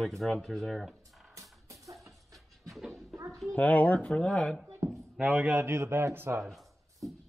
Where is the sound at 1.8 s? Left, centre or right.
Right.